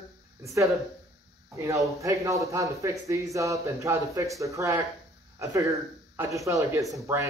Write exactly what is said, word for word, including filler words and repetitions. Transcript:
Instead of, you know, taking all the time to fix these up and try to fix the crack, I figured I'd just rather get some brand